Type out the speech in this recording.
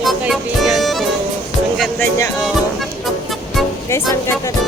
Yung kaibigan ko. Ang ganda niya, oh. Guys, ang ganda ng